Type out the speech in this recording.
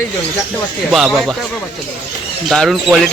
এই জন্য চারটে বাচ্চা। বাহ, বাহ, বাহ। করে বাচ্চা দেবে। দারুণ কোয়ালিটি।